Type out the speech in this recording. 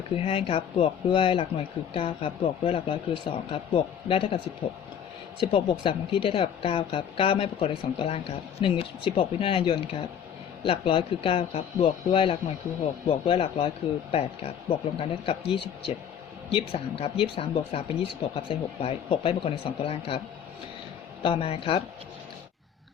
คือ5ครับ บวกด้วยหลักหน่วยคือ9ครับ บวกด้วยหลักร้อยคือ2ครับ บวกได้เท่ากับ16 16บวก3คงที่ได้เท่ากับ9ครับ9ไม่ปรากฏใน2ตัวล่างครับ1 16มิถุนายนครับ หลักร้อยคือ9ครับ บวกด้วยหลักหน่วยคือ6บวกด้วยหลักร้อยคือ8ครับ บวกรวมกันได้เท่ากับ27 23ครับ23บวก3เป็น26ครับ ใส่6ไว้6ไม่ปรากฏใน2ตัวล่างครับ ต่อมาครับ